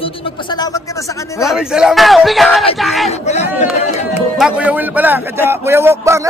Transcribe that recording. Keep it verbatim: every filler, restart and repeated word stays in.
Magpasalamat ka na sa kanila. Maraming salamat. Bigyan ka ng jacket! Ah, Kuya Will pala, kaya Kuya Wokbang.